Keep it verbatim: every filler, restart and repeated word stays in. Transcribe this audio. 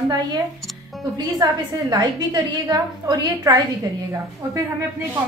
आई है तो प्लीज़ आप इसे लाइक भी करिएगा और ये ट्राई भी करिएगा और फिर हमें अपने।